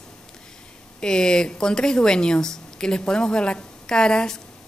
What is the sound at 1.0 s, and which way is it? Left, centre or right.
A woman's voice, centre.